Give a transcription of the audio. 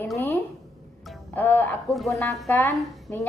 Ini aku gunakan minyak.